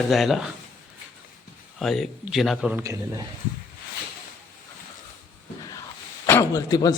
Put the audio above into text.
जायला हा एक जिना करून केलेला आहे. वरती पण.